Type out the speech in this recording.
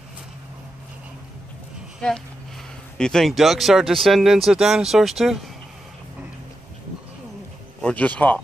Yeah. You think ducks are descendants of dinosaurs too? Or just hawks?